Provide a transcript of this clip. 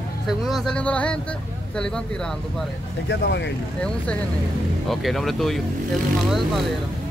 Según iban saliendo la gente, se le iban tirando, parece. ¿En qué andaban ellos? En un CGN. Ok, nombre tuyo. El Manuel Madera.